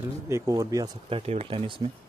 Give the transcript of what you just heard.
एक और भी आ सकता है टेबल टेनिस में।